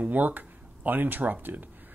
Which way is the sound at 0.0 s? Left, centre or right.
Right.